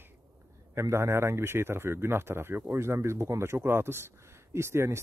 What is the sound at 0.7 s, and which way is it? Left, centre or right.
Speech, right.